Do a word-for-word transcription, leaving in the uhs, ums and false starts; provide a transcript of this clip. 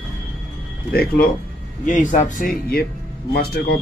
देख लो, ये हिसाब से ये मास्टर कॉपी।